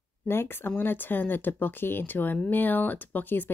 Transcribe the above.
Next, I'm going to turn the tteokbokki into a meal. Tteokbokki is